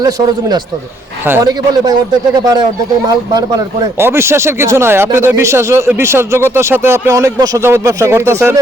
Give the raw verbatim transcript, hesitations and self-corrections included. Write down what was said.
সরজমিন আসতে হবে। হ্যাঁ। অনেকে বলে ভাই অর্ধেক টাকা বাড়ায়, অর্ধেক টাকা মাল বাড় বাড়ার পরে অবিশ্বাসের কিছু নাই, আপনি তো বিশ্বাস বিশ্বাসযোগ্যতার সাথে আপনি অনেক বছর যাবত ব্যবসা করতেছেন।